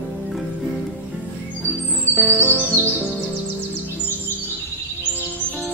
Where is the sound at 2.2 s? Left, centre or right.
Right.